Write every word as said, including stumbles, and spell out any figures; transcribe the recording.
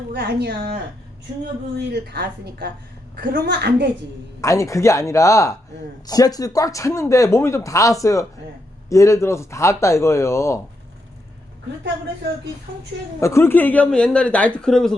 가 아니야. 중요 부위를 닿았으니까 그러면 안 되지. 아니 그게 아니라 응. 지하철이 꽉 찼는데 몸이 좀 닿았어요. 응. 예를 들어서 닿았다 이거예요. 그렇다고 그래서 그 성추행 아, 그렇게 얘기하면 옛날에 나이트클럽에서.